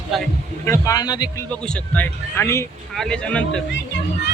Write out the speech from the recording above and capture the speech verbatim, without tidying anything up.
इकडे पाळणा देखील बघू शकताय आणि आल्याच्या नंतर.